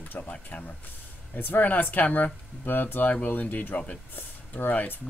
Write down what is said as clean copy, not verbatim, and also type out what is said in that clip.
Drop that camera. It's a very nice camera, but I will indeed drop it. Right.